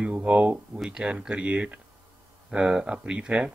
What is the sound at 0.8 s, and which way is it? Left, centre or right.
Speech, centre.